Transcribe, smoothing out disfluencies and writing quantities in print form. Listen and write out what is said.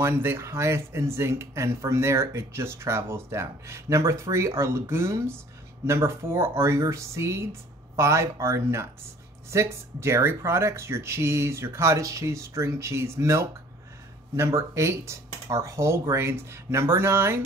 One, the highest in zinc, and from there it just travels down. Number 3 are legumes. Number 4 are your seeds. 5 are nuts. 6, dairy products, your cheese, your cottage cheese, string cheese, milk. Number 8 are whole grains. Number 9,